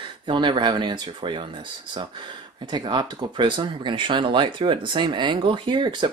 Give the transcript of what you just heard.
They'll never have an answer for you on this. So we're going to take the optical prism, we're going to shine a light through it at the same angle here, except